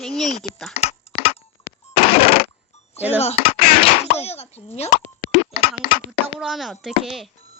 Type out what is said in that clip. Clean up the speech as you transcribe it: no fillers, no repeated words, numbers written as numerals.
100명 있겠다. 설마 플레이어가 100명? 야, 방송 그따구로 하면 어떡해.